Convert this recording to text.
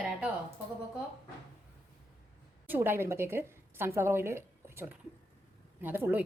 കേട്ടോ, പൊക്കോ പൊക്കോ. ചൂടായി വരുമ്പോഴത്തേക്ക് സൺഫ്ലവർ ഓയിൽ ഒഴിച്ച് കൊടുക്കണം. അത് ഫുള്ള്.